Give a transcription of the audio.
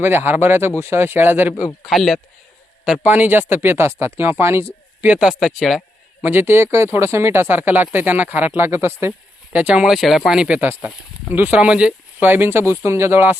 मध्ये हरभऱ्याचं भुसा शेळ्या जर खाल्ल्यात तर पाणी जास्त पित असतात किंवा पाणी पित असतात शेळ्या, म्हणजे ते एक थोडंसं मिठासारखं लागतं त्यांना, खारट लागत असते, त्याच्यामुळे शेळ्या पाणी पित असतात. दुसरा म्हणजे सोयाबीनचं भूस तुमच्याजवळ.